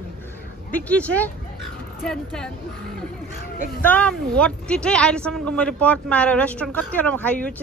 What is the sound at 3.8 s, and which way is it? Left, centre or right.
Speech, centre.